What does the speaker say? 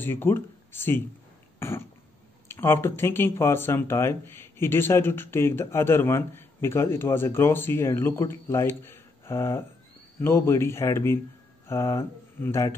He could see. After thinking for some time, he decided to take the other one because it was a grassy and looked like nobody had been that.